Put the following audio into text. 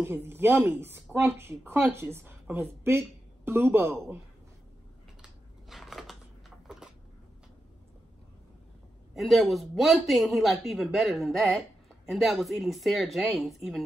His yummy, scrumpy crunches from his big blue bowl. And there was one thing he liked even better than that, and that was eating Sarah Jane's even